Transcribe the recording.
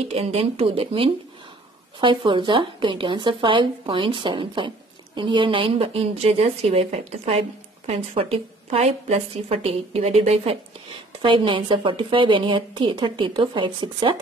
And then 2, that means 5 4 are 20, answer 5.75. And here 9 integers 3 by 5, so 5 times 45 plus 3 48 divided by 5, 5 9 are 45 and here 3 30, so 5 6 are.